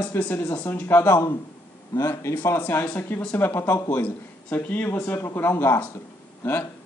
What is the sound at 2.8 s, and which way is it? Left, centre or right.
Speech, left.